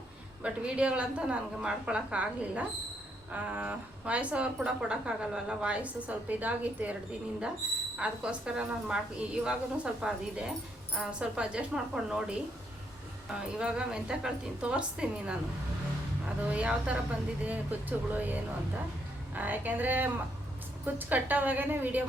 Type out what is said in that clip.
But ವೀಡಿಯೋಗಳಂತೂ ನನಗೆ ಮಾಡ್ಕೊಳಕ್ಕಾಗಲಿಲ್ಲ. Voice over ಕೂಡ ಕೊಡೋಕ್ಕಾಗಲ್ವಲ್ಲ, voice ಸ್ವಲ್ಪ ಇದಾಗಿತ್ತು 2 ದಿನದಿಂದ. ಅದಕ್ಕೋಸ್ಕರ ನಾನು ಇವಾಗೂ ಸ್ವಲ್ಪ ಅದಿದೆ, ಸ್ವಲ್ಪ ಅಡ್ಜಸ್ಟ್ ಮಾಡ್ಕೊಂಡು ನೋಡಿ. ಇವಾಗ ಮೆಂತ್ಯಕಾಳು ತೋರಿಸ್ತೀನಿ ನಾನು, ಅದು ಯಾವ ಥರ ಬಂದಿದೆ ಕುಚ್ಚುಗಳು ಏನು ಅಂತ. ಯಾಕೆಂದರೆ ಕುಚ್ಚು ಕಟ್ಟೋವಾಗೇ ವೀಡಿಯೋ.